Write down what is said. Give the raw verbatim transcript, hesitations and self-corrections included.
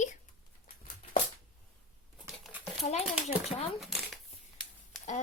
Kolejną rzeczą.